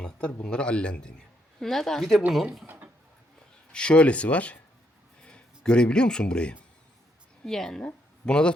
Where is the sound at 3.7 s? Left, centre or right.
Centre.